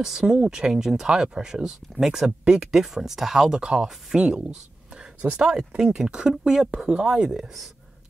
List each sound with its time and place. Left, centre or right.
0.0 s speech: centre